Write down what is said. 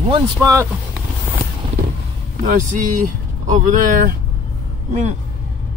One spot that I see over there. I mean,